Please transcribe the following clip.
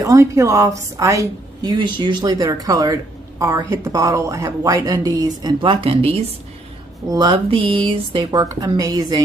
The only peel-offs I use usually that are colored are Hit the Bottle. I have white undies and black undies. Love these. They work amazing.